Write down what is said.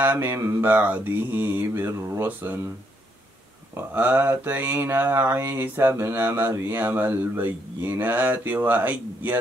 من بعده بالرسل وآتينا عيسى ابن مريم البينات وأيدناه.